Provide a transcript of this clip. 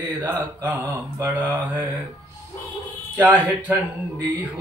तेरा काम बड़ा है। चाहे ठंडी हो।